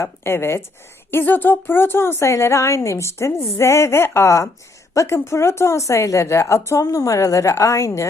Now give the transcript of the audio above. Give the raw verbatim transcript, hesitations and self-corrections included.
Evet. İzotop proton sayıları aynı demiştim. Z ve A. Bakın proton sayıları, atom numaraları aynı.